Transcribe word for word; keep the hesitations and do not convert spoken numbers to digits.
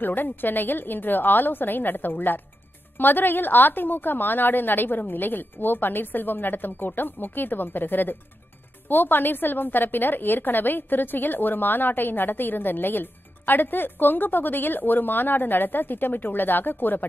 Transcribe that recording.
சென்னையில் இன்று ஆலோசனை நடத்தவுள்ளார். மதுரையில் அதிமுக மாநாடு நடைபெறும் நிலையில் ஓ பன்னீர்செல்வம் நடத்தும் கூட்டம் முக்கியத்துவம் பெறுகிறது. ஓ பன்னீர்செல்வம் தரப்பினர் ஏற்கனவே திருச்சியில் ஒரு மாநாட்டை நடத்தியிருந்த நிலையில் அடுத்து கொங்கு பகுதியில் ஒரு மாநாடு நடத்த திட்டமிட்டுள்ளதாக கூறப்படுகிறது.